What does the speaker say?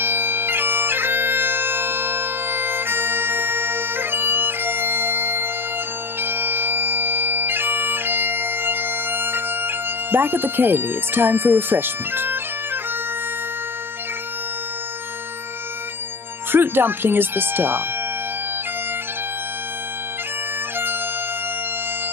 Back at the Ceilidh, it's time for refreshment. Fruit dumpling is the star.